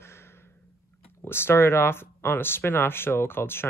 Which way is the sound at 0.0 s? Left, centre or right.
Left.